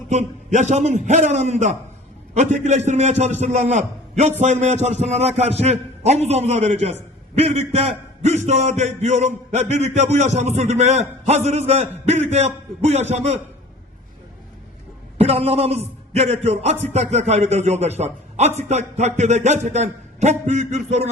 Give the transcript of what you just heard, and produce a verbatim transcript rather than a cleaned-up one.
Tutun, yaşamın her alanında ötekileştirmeye çalıştırılanlar, yok sayılmaya çalışılanlara karşı omuz omuza vereceğiz. Birlikte güç dolar diyorum ve birlikte bu yaşamı sürdürmeye hazırız ve birlikte yap, bu yaşamı planlamamız gerekiyor. Aksi takdirde kaybederiz yoldaşlar. Aksi tak- takdirde gerçekten çok büyük bir sorun.